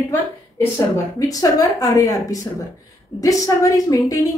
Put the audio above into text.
Network, a server. Which server? RARP server. This server is maintaining